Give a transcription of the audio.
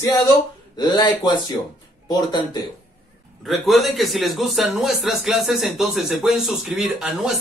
La ecuación por tanteo. Recuerden que si les gustan nuestras clases, entonces se pueden suscribir a nuestro